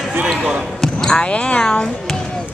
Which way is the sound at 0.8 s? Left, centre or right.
Centre.